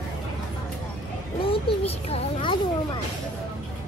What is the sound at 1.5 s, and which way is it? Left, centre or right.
Speech, left.